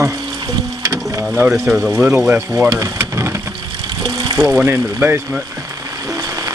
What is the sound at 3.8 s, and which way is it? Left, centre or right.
Water, right.